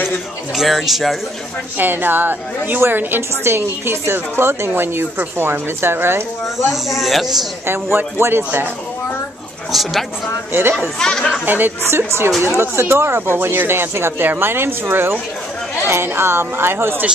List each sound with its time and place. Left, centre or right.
0.6 s speech: centre
1.8 s a woman's voice: right
6.7 s speech: centre
7.6 s a woman's voice: right
9.7 s speech: centre
10.5 s a woman's voice: right
11.0 s speech: centre
11.4 s a woman's voice: right
12.4 s a woman's voice: right